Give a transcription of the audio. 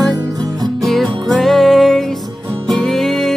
If grace is